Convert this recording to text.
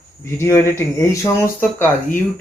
Video editing, এই সমস্ত কাজ।